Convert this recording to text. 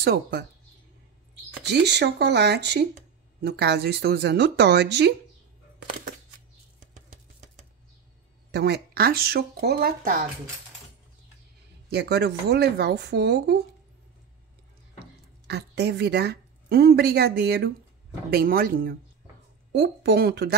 Sopa de chocolate, no caso eu estou usando o Toddy. Então, é achocolatado. E agora eu vou levar ao fogo até virar um brigadeiro bem molinho. O ponto da